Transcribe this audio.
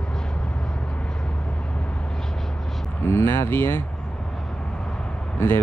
Nadie.